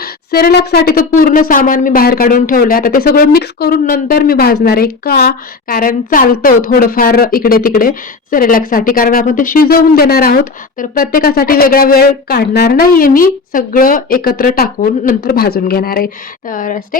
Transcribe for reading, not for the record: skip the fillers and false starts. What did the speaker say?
सेरेलॅकसाठी तर पूर्ण सामान मी बाहेर काढून ठेवलं. आता ते सगळं मिक्स करून नंतर मी भाजणार आहे. का? कारण चालतं थोडंफार इकडे तिकडे सेरेलॅकसाठी, कारण आपण ते शिजवून देणार आहोत. तर प्रत्येकासाठी वेगळा वेळ काढणार नाहीये मी, सगळं एकत्र टाकून नंतर भाजून घेणार आहे. तर स्टे.